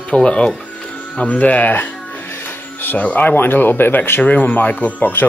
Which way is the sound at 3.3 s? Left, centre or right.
Left.